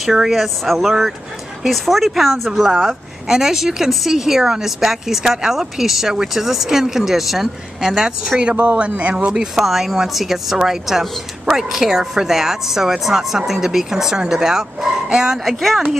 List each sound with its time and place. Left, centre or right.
0.0 s a woman's voice: centre
8.5 s speech: right
9.6 s a woman's voice: centre